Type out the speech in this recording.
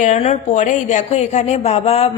বেরোনোর পরেই দেখো এখানে বাবা